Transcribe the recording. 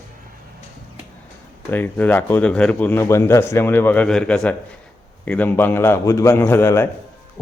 तर इथं दाखवतो, घर पूर्ण बंद असल्यामुळे बघा घर कसं आहे, एकदम बंगला, भूत बंगला झाला आहे.